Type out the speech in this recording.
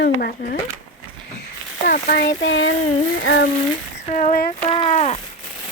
1 บาทนะ ต่อไปเป็น เขาเรียกว่า